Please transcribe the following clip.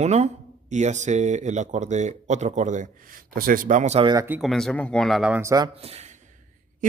1 y hace el acorde, otro acorde. Entonces vamos a ver aquí, comencemos con la alabanza. Y